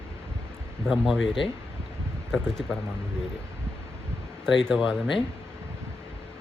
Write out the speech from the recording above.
బ్రహ్మ వేరే, ప్రకృతి పరమాణు వేరే. త్రైతవాదమే.